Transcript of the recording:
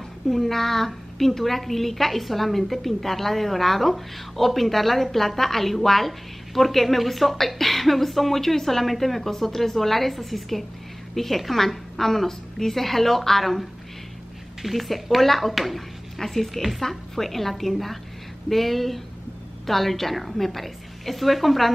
Una pintura acrílica y solamente pintarla de dorado o pintarla de plata al igual, porque me gustó, ay, me gustó mucho y solamente me costó $3, así es que dije, come on, vámonos. Dice Hello Autumn, dice hola otoño. Así es que esa fue en la tienda del Dollar General, me parece. Estuve comprando